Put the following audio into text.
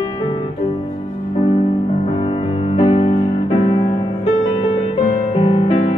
(no speech)